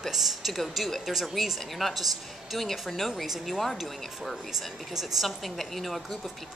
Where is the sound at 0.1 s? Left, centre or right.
Centre.